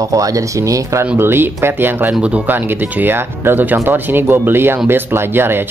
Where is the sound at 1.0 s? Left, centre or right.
Right.